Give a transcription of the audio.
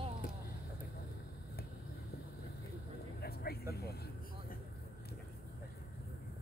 That's crazy.